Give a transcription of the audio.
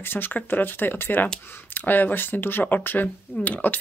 Książka, która tutaj otwiera właśnie dużo oczy.